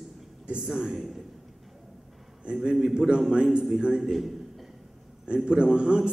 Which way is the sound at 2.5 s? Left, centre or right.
Centre.